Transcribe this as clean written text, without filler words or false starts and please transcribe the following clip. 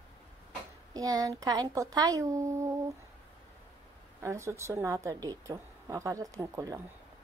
Yan, kain po tayo. Alas 8 na ata dito. Makarating ko lang.